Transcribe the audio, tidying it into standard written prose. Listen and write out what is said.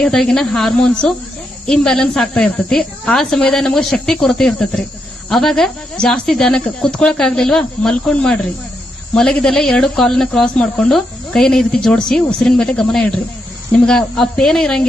ದೇಹದಾಗಿನ hormones imbalance ಆಗ್ತಾ ಇರ್ತೈತಿ. ಆ ಸಮಯದಾಗ ನಮ್ಗೆ ಶಕ್ತಿ ಕೊರತೆ ಇರ್ತೈತ್ರಿ. ಅವಾಗ ಜಾಸ್ತಿ ಧ್ಯಾನಕ್ಕೆ ಕುತ್ಕೊಳಕ್ ಆಗ್ಲಿಲ್ವಾ, ಮಲ್ಕೊಂಡ್ ಮಾಡ್ರಿ. ಮಲಗಿದಲ್ಲೇ ಎರಡು ಕಾಲನ್ನ ಕ್ರಾಸ್ ಮಾಡ್ಕೊಂಡು ಕೈನ ಈ ರೀತಿ ಜೋಡಿಸಿ ಉಸಿರಿನ ಮೇಲೆ ಗಮನ ಇಡ್ರಿ. ನಿಮ್ಗ ಆ ಪೇನ ಇರಂಗಿಲ್ಲ.